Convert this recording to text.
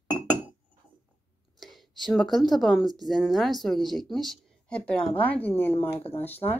Şimdi bakalım tabağımız bize neler söyleyecekmiş. Hep beraber dinleyelim arkadaşlar.